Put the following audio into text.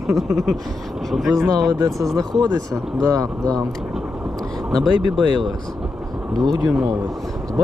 Щоб ви знали, де це знаходиться. Да. На Baby Bailers. Двохдюймовий.